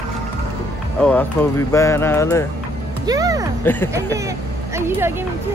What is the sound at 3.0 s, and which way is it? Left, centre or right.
Speech, centre.